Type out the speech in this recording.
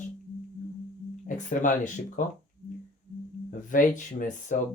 Ekstremalnie szybko. Wejdźmy sobie.